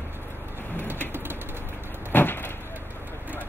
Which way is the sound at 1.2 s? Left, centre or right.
Right.